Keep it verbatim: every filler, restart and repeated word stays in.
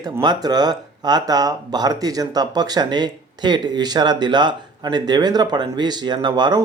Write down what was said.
मात्र आता भारतीय जनता पक्षाने थेट इशारा दिला आणि देवेंद्र फडणवीस यांना वारंवार.